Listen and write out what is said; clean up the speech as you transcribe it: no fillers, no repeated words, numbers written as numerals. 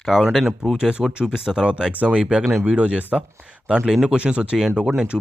కావాలంటే నేను ప్రూవ్ చేసి కూడా చూపిస్తాను. తర్వాత ఎగ్జామ్ అయిపోయాక నేను వీడియో చేస్తాను, దాంట్లో ఎన్ని క్వశ్చన్స్ వచ్చాయి ఏంటో కూడా నేను.